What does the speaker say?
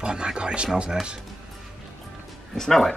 Oh my god, it smells nice. You smell it?